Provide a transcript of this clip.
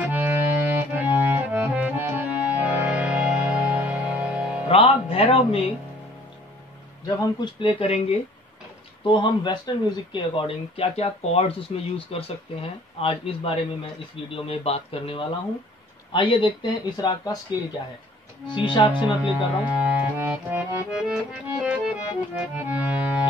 राग भैरव में जब हम कुछ प्ले करेंगे तो हम वेस्टर्न म्यूजिक के अकॉर्डिंग क्या क्या कॉर्ड्स उसमें यूज़ कर सकते हैं, आज इस बारे में मैं इस वीडियो में बात करने वाला हूं। आइए देखते हैं इस राग का स्केल क्या है। सी शार्प से मैं प्ले कर रहा हूं।